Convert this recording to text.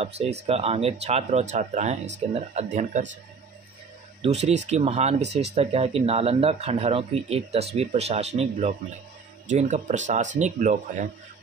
से इसका आगे छात्र और छात्राएं इसके अंदर अध्ययन कर सकें। दूसरी इसकी महान विशेषता क्या है कि नालंदा खंडहरों की एक तस्वीर प्रशासनिक ब्लॉक में है। जो इनका प्रशासनिक ब्लॉक है।